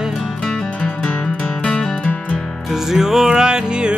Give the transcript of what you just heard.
'Cause you're right here.